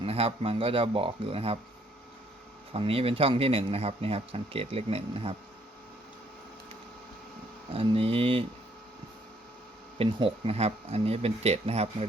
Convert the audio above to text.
นะครับ มันก็จะบอกอยู่นะครับ ฝั่งนี้เป็นช่องที่1นะครับนี่ครับ สังเกตเลข1นะครับ อันนี้ เป็น6นะครับ อันนี้เป็น7นะครับ